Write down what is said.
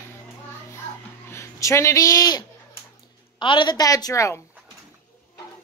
Trinity, out of the bedroom.